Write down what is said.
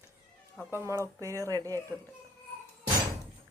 അപ്പം നമ്മളെ ഉപ്പേരി റെഡി ആയിട്ടുണ്ട്.